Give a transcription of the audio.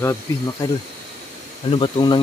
Grabe mga kaidol. Ano ba itong